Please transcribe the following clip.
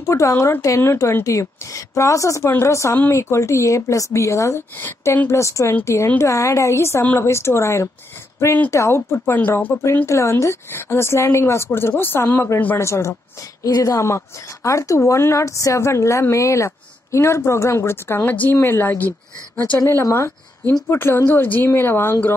Input வாங்குறோம் 10 20யும் process பண்ணுறோம். Sum equal to A plus B, அதாவது 10 + 20 ரெண்டும் ஆட் ஆகி சம்மில் போய் ஸ்டோர் ஆயிரும். பிரிண்ட் அவுட்புட் பண்ணுறோம். அப்போ பிரிண்ட்டில் வந்து அந்த ஸ்லாண்டிங் பாக்ஸ் கொடுத்துருக்கோம், சம்மை பிரிண்ட் பண்ண சொல்கிறோம். இதுதான்மா. அடுத்து 107ல் மேலே இன்னொரு ப்ரோக்ராம் கொடுத்துருக்காங்க, ஜிமெயில் லாகின். நான் சொன்னேன்லம்மா, இன்புட்டில் வந்து ஒரு ஜிமெயிலை வாங்குகிறோம்.